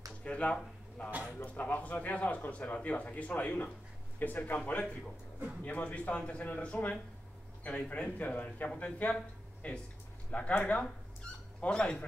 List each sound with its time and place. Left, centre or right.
0.2 s a man's voice: left